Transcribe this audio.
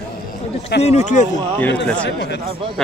هذوك 32. 32.